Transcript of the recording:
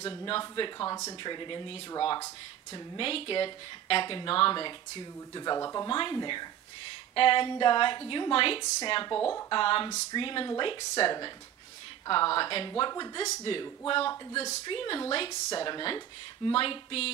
Enough of it concentrated in these rocks to make it economic to develop a mine there. And you might sample stream and lake sediment. And what would this do? Well, the stream and lake sediment might be